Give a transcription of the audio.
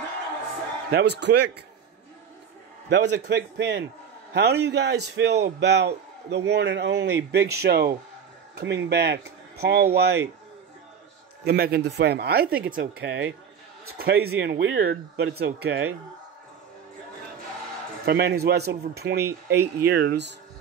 That was quick. That was a quick pin. How do you guys feel about the one and only Big Show coming back? Paul Wight coming back into frame. I think it's okay. It's crazy and weird, but it's okay. For a man who's wrestled for 28 years.